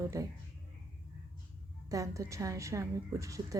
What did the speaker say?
त्यानंतर छानशी आम्ही पूजेची.